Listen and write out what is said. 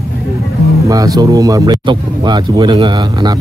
បាទចូលរួមរំលែកទុក្ខបាទជាមួយនឹងអាណា។